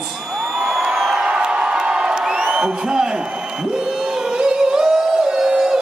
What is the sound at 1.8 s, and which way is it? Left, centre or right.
Crowd, right.